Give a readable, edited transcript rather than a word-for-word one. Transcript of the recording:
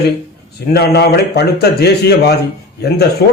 சின்ன அண்ணாமலை பழுத்த தேசியவாதி. எந்த